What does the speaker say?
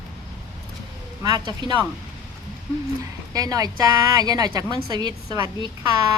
มาจ้ะพี่น้อง ยายหน่อยจ้ายายหน่อยจากเมืองสวิตสวัสดีค่ะ